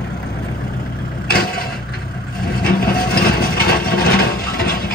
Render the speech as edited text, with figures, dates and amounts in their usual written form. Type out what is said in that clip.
(no speech)